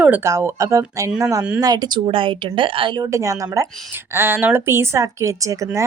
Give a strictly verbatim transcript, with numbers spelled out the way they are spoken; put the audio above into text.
കൊടുക്കാവൂ. അപ്പം എണ്ണ നന്നായിട്ട് ചൂടായിട്ടുണ്ട്. അതിലോട്ട് ഞാൻ നമ്മുടെ നമ്മൾ പീസാക്കി വെച്ചേക്കുന്ന.